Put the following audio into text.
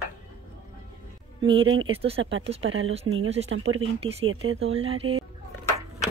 Miren, estos zapatos para los niños están por $27.